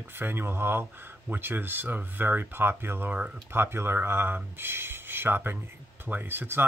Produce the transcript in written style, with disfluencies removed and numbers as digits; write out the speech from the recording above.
Faneuil Hall, which is a very popular shopping place. It's